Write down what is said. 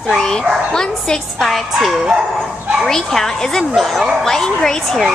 31652. Recount is a male, white and gray terrier.